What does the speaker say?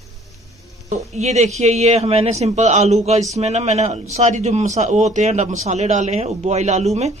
तो ये देखिए, ये मैंने सिंपल आलू का इसमें ना मैंने सारी जो वो होते हैं मसाले डाले हैं बॉयल आलू में।